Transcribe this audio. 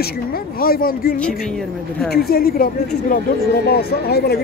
Gün var. Hayvan günlük 2021 he. 250 gram, 300 gram, 400 gram alsa hayvana göre.